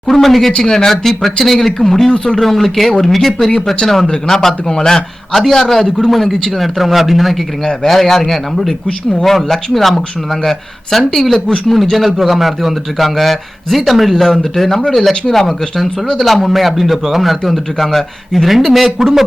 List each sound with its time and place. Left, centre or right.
0.1 s a man's voice: centre
5.3 s a man's voice: centre
7.9 s a man's voice: centre